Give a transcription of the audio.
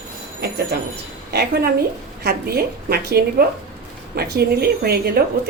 1 চা চামচ। এখন আমি হাত দিয়ে মাখিয়ে নিব। মাখিয়ে নিলেই হয়ে গেল অতি।